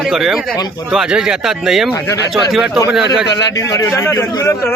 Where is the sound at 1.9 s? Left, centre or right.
Left.